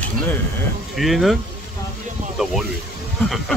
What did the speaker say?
좋네. 뒤에는 나 머리 왜 이래?